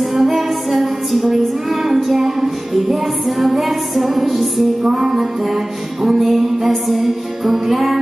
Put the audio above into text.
Verso, tu brises mon cœur. Et verso, verso, je sais qu'on a peur. On n'est pas ce qu'on clame.